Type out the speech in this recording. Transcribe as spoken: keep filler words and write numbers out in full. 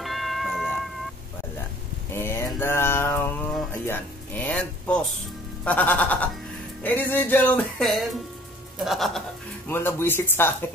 Wala. Wala. And, um, ayan. And pause. Ladies and gentlemen, muna buwisit sa akin.